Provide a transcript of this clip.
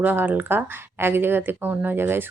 হালকা এক জায়গা থেকে অন্য জায়গায়।